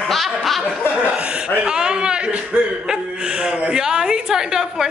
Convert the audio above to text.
Oh my God. You all, he turned up for